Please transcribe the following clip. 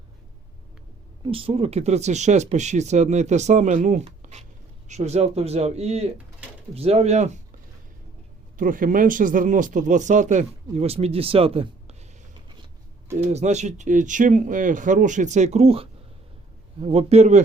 Ну, 40 і 36 почти, це одне і те саме. Ну, що взяв, то взяв. І взяв я трохи менше зерно, 120 і 80. Значить, чим хороший цей круг? Во-первых,